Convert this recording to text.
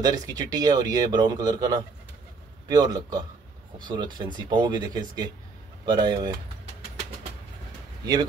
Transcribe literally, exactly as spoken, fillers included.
इधर इसकी चिट्टी है और ये ब्राउन कलर का ना प्योर लक्का, खूबसूरत फैंसी। पाँव भी देखे इसके पर आए हुए। ये भी।